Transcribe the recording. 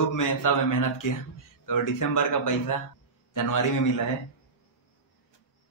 धूप में सब में मेहनत किया, तो दिसंबर का पैसा जनवरी में मिला है।